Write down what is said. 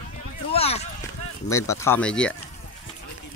មិនបឋមយៈ។